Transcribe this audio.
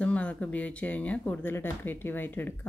അതൊക്കെ ഉപയോഗിച്ച് കഴിഞ്ഞാൽ കൂടുതൽ ഡെക്കറേറ്റീവായിട്ട് എടുക്കാം.